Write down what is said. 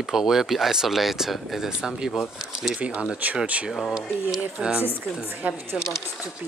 People will be isolated, and some people living on the church or Yeah, Franciscans helped a lot to people.